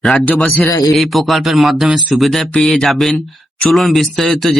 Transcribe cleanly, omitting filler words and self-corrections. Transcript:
রাজ্যবাসীরা এই প্রকল্পের মাধ্যমে সুবিধা পেয়ে যাবেন। চলুন বিস্তারিত।